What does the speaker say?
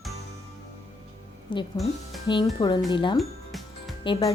দেখুন, হিং ফোড়ন দিলাম। এবার